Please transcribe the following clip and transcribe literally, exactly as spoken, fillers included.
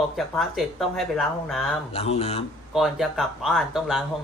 ออกจากพระเสร็จต้องให้ไปล้างห้องน้ำ ล้างห้องน้ำ ก่อนจะกลับบ้านต้องล้างห้อง